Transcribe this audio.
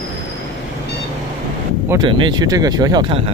我准备去这个学校看看。